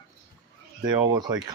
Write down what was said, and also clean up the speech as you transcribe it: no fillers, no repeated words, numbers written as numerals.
They all look like